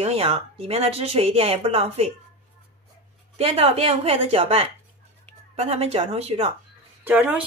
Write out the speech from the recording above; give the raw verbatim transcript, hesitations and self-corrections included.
营养，里面的汁水一点也不浪费。边倒边用筷子搅拌，把它们搅成絮状。搅成。